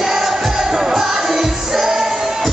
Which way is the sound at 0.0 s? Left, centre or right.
Centre.